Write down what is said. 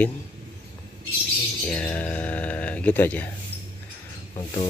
Ya gitu aja. Untuk